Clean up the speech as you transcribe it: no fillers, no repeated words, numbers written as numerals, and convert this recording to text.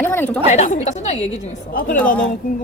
마냥 좀 야, 일단 순정이 얘기 중했어. 아, 그래, 나 너무 궁금해.